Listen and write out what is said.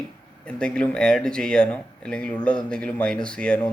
എന്തെങ്കിലും ആഡ് ചെയ്യാനോ അല്ലെങ്കിൽ ഉള്ളത് എന്തെങ്കിലും മൈനസ് ചെയ്യാനോ.